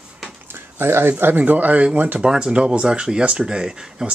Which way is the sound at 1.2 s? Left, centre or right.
Right.